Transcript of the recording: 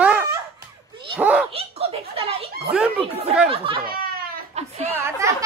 一個できたら一個全部覆るぞそれは。